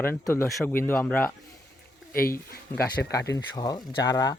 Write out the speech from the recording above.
তো দর্শকবিন্দু, আমরা এই ঘাসের কাটিং সহ যারা